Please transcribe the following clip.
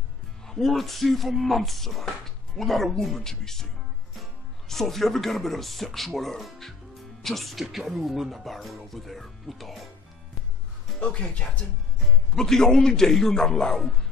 We're at sea for months tonight, without a woman to be seen. So if you ever get a bit of a sexual urge, just stick your noodle in the barrel over there with the hull. Okay, Captain. But the only day you're not allowed